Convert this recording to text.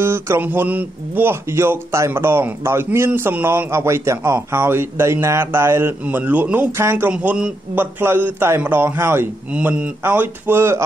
ក្រុមហ៊ុនវាស់យកតែម្ដងដោយមានសំណងអ្វីទាំងអស់ហើយដីណាដែលមិនលក់នោះខាងក្រុមហ៊ុនបិទផ្លូវតែម្ដងហើយមិនឲ្យធ្វើ។